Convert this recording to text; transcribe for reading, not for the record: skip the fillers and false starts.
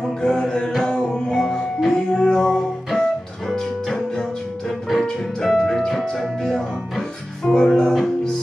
Gueule, elle a au moins 1000 ans. Toi tu t'aimes bien, tu t'aimes plus, tu t'aimes plus, tu t'aimes bien. Bref, voilà.